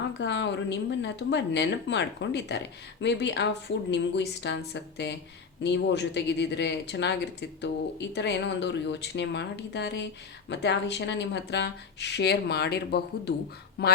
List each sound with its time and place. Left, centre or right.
0.2 s speech: left